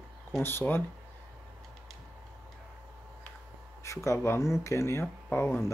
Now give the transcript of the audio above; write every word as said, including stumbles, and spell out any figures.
console. O cavalo não quer nem a pau andar.